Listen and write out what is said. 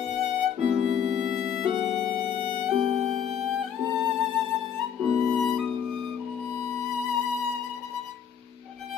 (no speech)